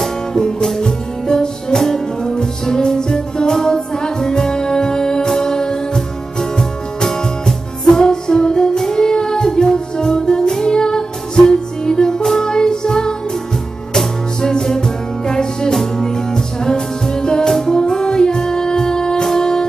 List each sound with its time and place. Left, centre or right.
0.0 s music: centre